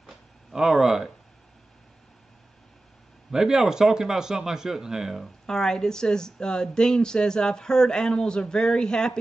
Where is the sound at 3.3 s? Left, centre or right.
Centre.